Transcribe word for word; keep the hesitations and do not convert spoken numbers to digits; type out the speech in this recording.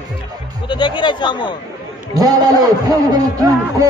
ऊ त देखिरहेछ म। ज्यादाले फेरि पनि टिमको।